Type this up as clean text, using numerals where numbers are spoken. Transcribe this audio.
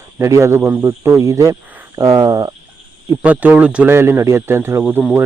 ನಡೆಯೋದು ಬಂದ್ಬಿಟ್ಟು ಇದೇ 27 ಜುಲೈಯಲ್ಲಿ ನಡೆಯುತ್ತೆ ಅಂತ ಹೇಳ್ಬೋದು.